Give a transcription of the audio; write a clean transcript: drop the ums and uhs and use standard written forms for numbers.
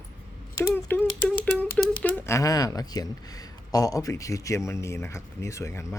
ตึ้งตึ้งตึ้งตึ้งตึ้งตึ้งแล้วเขียน All of it คือ Germany นะครับตัวนี้สวยงามมาก